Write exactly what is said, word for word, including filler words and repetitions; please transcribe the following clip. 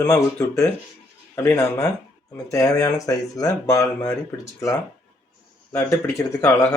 கொஞ்சமாக ஊற்றி விட்டு அப்படியே நாம் நம்ம தேவையான சைஸில் பால் மாதிரி பிடிச்சிக்கலாம். லட்டு பிடிக்கிறதுக்கு அழகாக.